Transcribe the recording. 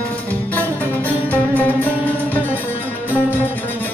(no speech)